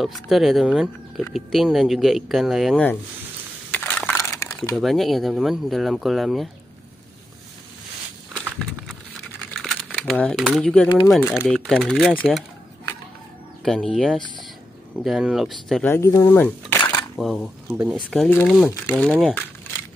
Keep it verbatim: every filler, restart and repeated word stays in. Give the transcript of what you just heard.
Lobster ya teman-teman, kepiting dan juga ikan layangan. Sudah banyak ya teman-teman dalam kolamnya. Wah, ini juga teman-teman ada ikan hias ya. Ikan hias dan lobster lagi teman-teman. Wow, banyak sekali teman-teman mainannya.